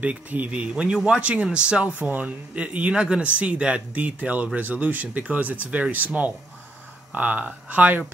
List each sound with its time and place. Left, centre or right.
0.0 s speech: right